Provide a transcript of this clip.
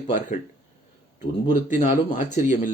துன்புறுத்தினாலும் ஆச்சரியமில்லை.